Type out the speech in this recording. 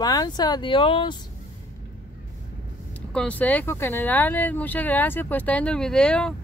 Alabanza a Dios. Consejos generales. Muchas gracias por estar viendo el video.